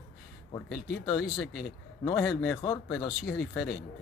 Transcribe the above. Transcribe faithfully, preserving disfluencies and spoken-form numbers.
Porque el Tito dice que no es el mejor, pero sí es diferente.